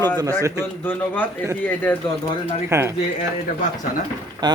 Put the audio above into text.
লোকজন আছে। ধন্যবাদ। এটি এটা ধরেন আরেকটু যে এটা বাচ্চা না?